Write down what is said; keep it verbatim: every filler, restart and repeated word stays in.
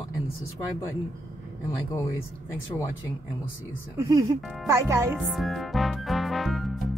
And the subscribe button. And like always, thanks for watching, and we'll see you soon. Bye, guys.